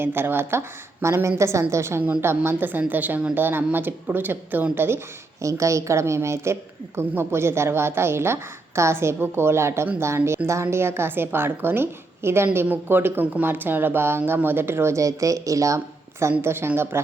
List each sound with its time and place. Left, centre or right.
0.0 s speech: right
1.0 s a woman's voice: right
5.4 s a woman's voice: right
12.6 s speech: right
16.4 s speech: right